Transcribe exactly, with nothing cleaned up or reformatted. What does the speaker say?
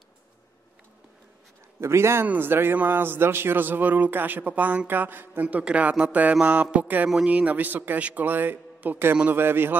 Dobrý den, zdravím vás z dalšího rozhovoru Lukáše Papánka, tentokrát na téma Pokémoni na vysoké škole, Pokémonové vyhlídky.